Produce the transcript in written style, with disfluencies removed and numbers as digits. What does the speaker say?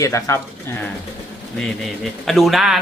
นะครับ นี่นี่นี่ดูหน้า